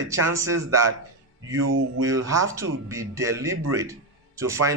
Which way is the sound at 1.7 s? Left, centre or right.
Right.